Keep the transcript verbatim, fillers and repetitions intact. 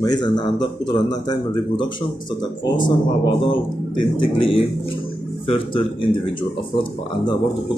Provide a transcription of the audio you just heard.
مميزة ان عندها قدره انها تعمل reproduction، تتكاثر مع بعضها وتنتج لي إيه؟ Fertile individual، افراد عندها برضو قدره.